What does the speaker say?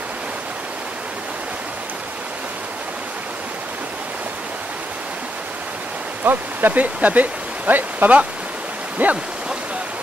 Hop, tapez, tapez. Ouais, papa. Merde.